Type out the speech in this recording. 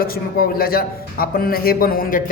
लक्ष्मी पावलाच्या आपण हे बनवून घेतल्या.